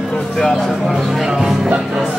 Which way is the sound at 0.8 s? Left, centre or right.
Centre.